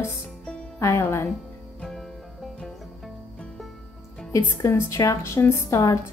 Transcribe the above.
Island. Its construction started